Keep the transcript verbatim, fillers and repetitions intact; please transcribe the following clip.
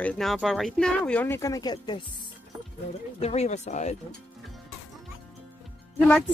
Right now, but right now we're only gonna get this, the riverside. You like the